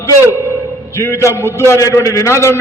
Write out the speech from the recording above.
జీవితం ముద్దు అనేటువంటి నినాదం.